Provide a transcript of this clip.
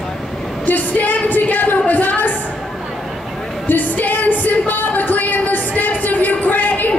To stand together with us, to stand symbolically in the steps of Ukraine.